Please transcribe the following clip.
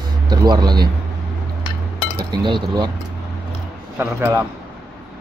Terluar lagi. Tertinggal, terluar. Terdalam.